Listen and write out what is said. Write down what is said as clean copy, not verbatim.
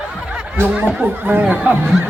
ลงมาปลุกแม่ครับ